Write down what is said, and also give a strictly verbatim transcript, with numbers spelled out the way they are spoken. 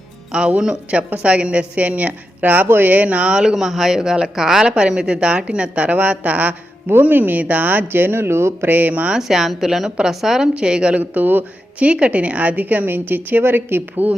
అవును, చెప్పసాగింది ఎస్సేన్య. రాబోయే నాలుగు మహాయుగాల కాల పరిమితి దాటిన తర్వాత భూమి మీద జనులు ప్రేమ శాంతులను ప్రసారం చేయగలుగుతూ చీకటిని అధిగమించి చివరికి భూమి.